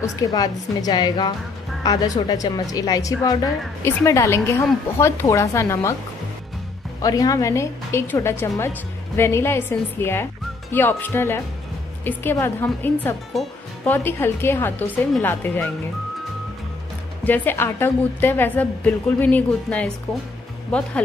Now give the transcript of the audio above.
उसके बाद इसमें जाएगा आधा छोटा चम्मच इलायची पाउडर। इसमें डालेंगे हम बहुत थोड़ा सा नमक और यहाँ मैंने एक छोटा चम्मच वेनिला एसेंस लिया है, ये ऑप्शनल है। इसके बाद हम इन सबको बहुत ही हल्के हाथों से मिलाते जाएंगे। जैसे आटा गूंथते हैं वैसा बिल्कुल भी नहीं गूंथना है इसको, बहुत हल्के।